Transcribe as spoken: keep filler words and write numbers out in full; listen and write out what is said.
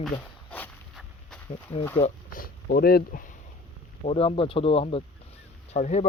그러니까 올해 올해 한번 저도 한번 잘 해봐.